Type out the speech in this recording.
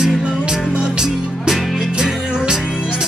On my feet, you can't raise.